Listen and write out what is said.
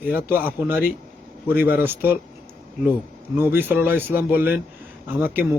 এরা তো আপনারই পরিবারস্থ লোক। নবী সাল্লাল্লাহু আলাইহি ওয়াসাল্লাম বললেন, আমাকে।